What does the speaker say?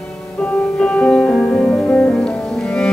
(no speech)